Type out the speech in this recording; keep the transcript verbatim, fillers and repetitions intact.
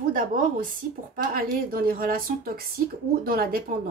Vous d'abord aussi pour pas aller dans les relations toxiques ou dans la dépendance.